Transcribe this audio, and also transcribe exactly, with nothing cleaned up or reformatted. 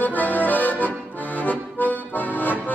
(no speech)